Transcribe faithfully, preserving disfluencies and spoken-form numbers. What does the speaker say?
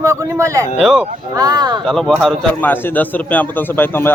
મોંઘું નહીં મળે. એવું? હા. ચાલો, બહુ સારું. ચાલ માસી, દસ રૂપિયા આપતો છે ભાઈ તમે.